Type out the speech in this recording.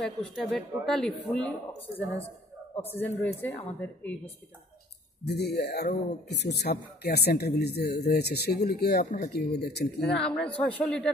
21টা bed totally fully oxygen রয়েছে আমাদের এই হসপিটাল। দিদি, আরও কিছু সাব কেয়ার সেন্টারগুলি যে রয়েছে সেগুলিকে আপনারা কীভাবে দেখছেন? কি আমরা 600 লিটার।